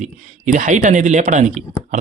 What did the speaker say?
ఇది హైట్ అనేది లేపడానికి.